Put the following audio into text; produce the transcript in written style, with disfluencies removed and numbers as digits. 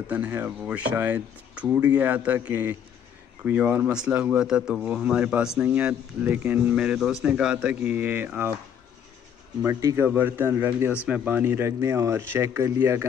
बर्तन है वो शायद टूट गया था कि कोई और मसला हुआ था, तो वो हमारे पास नहीं है। लेकिन मेरे दोस्त ने कहा था कि ये आप मिट्टी का बर्तन रख दें, उसमें पानी रख दें और चेक कर लिया।